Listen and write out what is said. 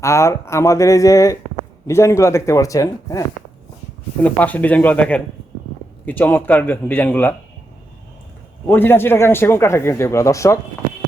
আর আমাদের এই যে ডিজাইনগুলো দেখতে পাচ্ছেন, হ্যাঁ, কিন্তু পাশের ডিজাইনগুলো দেখেন কি চমৎকার ডিজাইনগুলো, অরিজিনাল চিটাগাং সেগুন কাঠের কিন্তু এগুলো দর্শক।